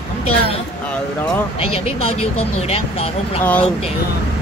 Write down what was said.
Không chơi nữa. Ờ đó. Tại giờ biết bao nhiêu con người đang đòi hôn Lộc không chịu.